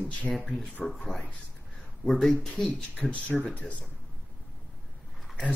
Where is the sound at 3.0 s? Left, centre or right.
Left.